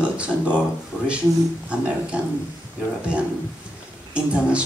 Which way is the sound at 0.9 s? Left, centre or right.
Left.